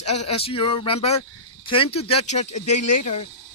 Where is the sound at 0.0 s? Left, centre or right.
Centre.